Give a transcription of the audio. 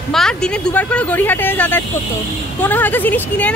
মা দিনে দুবার করে গড়িয়াহাটে যাতায়াত করতো, কোনো হয়তো জিনিস কিনে।